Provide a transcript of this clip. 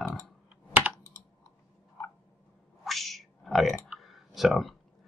Okay, so.